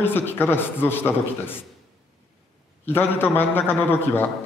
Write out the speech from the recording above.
遺跡から出土した土器です。左と真ん中の土器は